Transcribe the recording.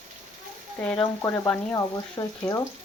তো এরম করে বানিয়ে অবশ্যই খেও।